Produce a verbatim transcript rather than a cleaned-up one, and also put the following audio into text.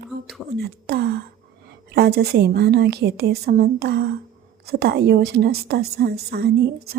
ครอบทั่วอนัตตา ราชเสมานาเขเตสมันตา สตโยชนะสตสหัสสานิ